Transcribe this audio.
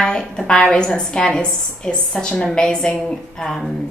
The bioresonance scan is such an amazing